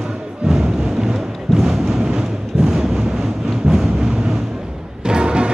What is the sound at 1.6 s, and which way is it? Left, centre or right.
Thunder, centre.